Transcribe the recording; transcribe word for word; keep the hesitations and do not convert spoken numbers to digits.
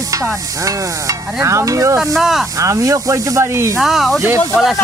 স্থান। আরে আমিও না, আমিও কইতে পারি না, যে পলাশ।